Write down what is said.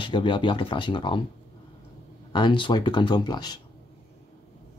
TWRP after flashing a ROM and swipe to confirm flash.